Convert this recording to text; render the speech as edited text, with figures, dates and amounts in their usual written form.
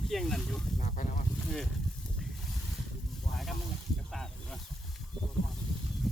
เที่ยงนั่นอยู่ หนักไปนะวะ เออ หากันมันกระตาดอยู่วะ